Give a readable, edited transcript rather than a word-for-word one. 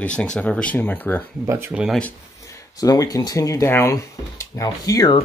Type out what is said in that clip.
Sinks I've ever seen in my career, but it's really nice. So then we continue down. Now here,